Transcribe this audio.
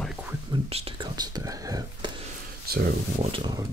Equipment to cut their hair. So what I'll